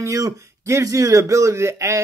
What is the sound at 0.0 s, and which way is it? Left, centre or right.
Speech, right.